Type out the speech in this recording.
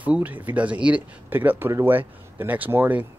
Food, if he doesn't eat it, pick it up, put it away. The next morning,